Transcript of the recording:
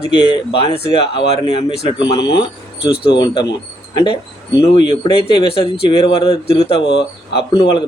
బానిసగా వారిని అమ్మేసినట్లు మనము చూస్తూ ఉంటాము. అంటే నువ్వు ఎప్పుడైతే విసర్జించి వేరే వారి దగ్గర తిరుగుతావో అప్పుడు నువ్వు వాళ్ళకి.